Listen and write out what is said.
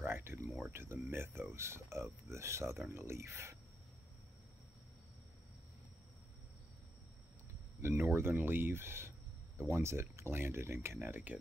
Attracted more to the mythos of the southern leaf. The northern leaves, the ones that landed in Connecticut.